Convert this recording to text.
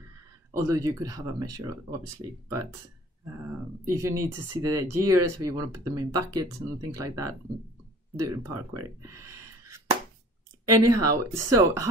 Although you could have a measure, obviously, but if you need to see the years or you want to put them in buckets and things like that, do it in PowerQuery. Anyhow, so